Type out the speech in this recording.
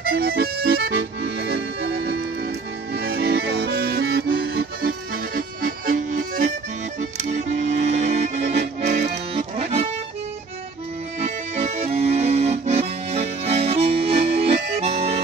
(no speech)